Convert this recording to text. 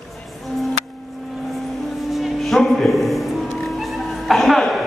Shumke. Ahmed.